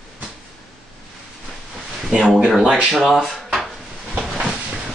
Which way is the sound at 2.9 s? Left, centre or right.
Centre.